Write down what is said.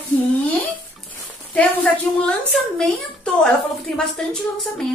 Aqui temos aqui um lançamento. Ela falou que tem bastante lançamento.